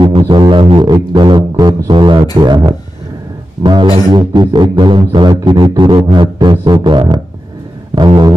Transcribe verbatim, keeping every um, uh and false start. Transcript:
Musallahu ing dalem kon salate ahad. Malam yuhdis ing dalem salakine durung hadas sapa ahad. Allah.